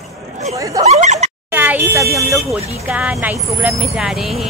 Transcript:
Guys अभी हम लोग होली का नाइट प्रोग्राम में जा रहे हैं।